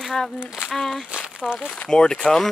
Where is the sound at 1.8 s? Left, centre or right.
Centre.